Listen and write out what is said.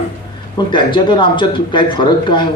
मग त्यांच्यात आणि आमच्यात काही फरक काय?